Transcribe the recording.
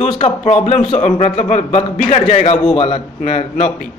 तो उसका प्रॉब्लम मतलब बिगड़ जाएगा वो वाला नौकरी।